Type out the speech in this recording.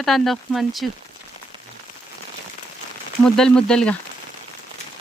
మంచు ముద్దలు ముద్దలుగా.